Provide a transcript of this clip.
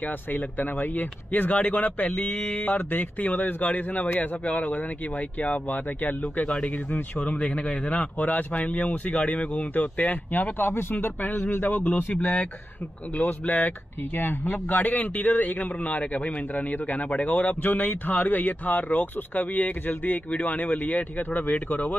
क्या सही लगता है ना भाई ये इस गाड़ी को ना पहली बार देखती ही मतलब इस गाड़ी से ना भाई ऐसा प्यार हो गया था ना कि भाई क्या बात है, क्या लुक है गाड़ी की। जिस दिन शोरूम देखने गए थे ना, और आज फाइनली हम उसी गाड़ी में घूमते होते हैं। यहाँ पे काफी सुंदर पैनल्स मिलता है, वो glossy black, gloss black, ठीक है। मतलब गाड़ी का इंटीरियर एक नंबर बना रखा है भाई महिंद्रा ने, ये तो कहना पड़ेगा। और अब जो नई थार भी आई है, थार रॉक्स, उसका भी एक जल्दी एक वीडियो आने वाली है, ठीक है, थोड़ा वेट करो।